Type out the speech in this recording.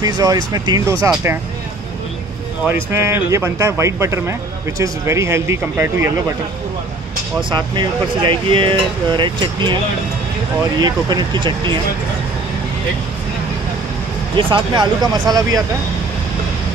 और इसमें 3 डोसा आते हैं और इसमें ये बनता है वाइट बटर में, which is very healthy compare to yellow butter. और साथ में ऊपर से जाएगी ये रेड चटनी है और ये कोकोनट की चटनी है। ये साथ में आलू का मसाला भी आता है।